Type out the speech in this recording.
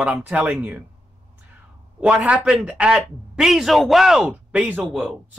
What I'm telling you. What happened at Biesel World? Biesel World.